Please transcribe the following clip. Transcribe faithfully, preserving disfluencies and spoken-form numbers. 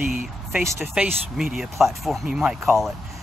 The face-to-face media platform, you might call it.